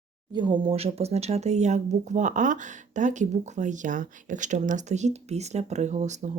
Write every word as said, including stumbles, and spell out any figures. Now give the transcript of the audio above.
Його може позначати як буква А, так і буква Я, якщо вона стоїть після приголосного.